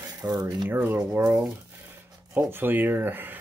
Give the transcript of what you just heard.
or in your little world. Hopefully you're